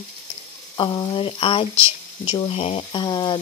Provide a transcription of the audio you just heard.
और आज जो है।